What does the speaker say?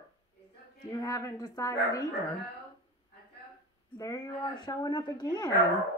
You haven't decided either. There you are showing up again.